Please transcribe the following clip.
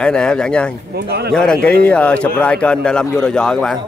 Nè hấp dẫn nha. Nhớ đăng ký subscribe kênh Đại Lâm Vô Đầu Giò các bạn.